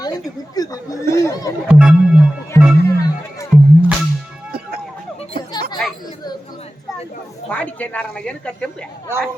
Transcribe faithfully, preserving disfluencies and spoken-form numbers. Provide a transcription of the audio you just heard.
ஏந்து விக்குது. பாண்டிச்சேரி நாடகம் எனக்கு தெம்பு.